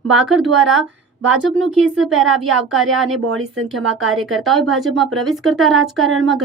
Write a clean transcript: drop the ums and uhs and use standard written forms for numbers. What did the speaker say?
ભાખર દ્વારા ભાજપનો ખેસ પહેરાવી આવકાર્યા અને બહોળી સંખ્યામાં કાર્યકર્તાઓએ ભાજપમાં પ્રવેશ કરતા રાજકારણમાં.